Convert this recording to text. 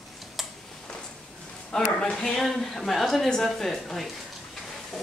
All right, my oven is up at like